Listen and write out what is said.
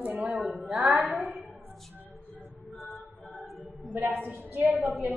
De nuevo, inhalo. Brazo izquierdo, pierna.